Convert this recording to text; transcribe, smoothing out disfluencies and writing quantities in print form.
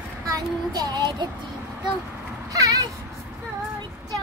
언제든지 또 하시죠.